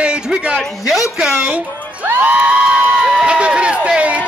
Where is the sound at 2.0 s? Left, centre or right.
Right.